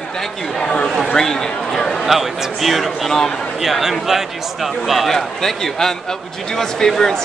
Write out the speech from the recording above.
Thank you for bringing it here. Oh, it's beautiful. Phenomenal. Yeah, I'm glad you stopped by. Yeah, thank you. And would you do us a favor and